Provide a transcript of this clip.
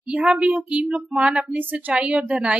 यहाँ भी हकीम लुकमान अपनी सच्चाई और धनाई।